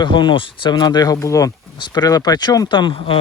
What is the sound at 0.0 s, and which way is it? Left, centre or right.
Speech, centre.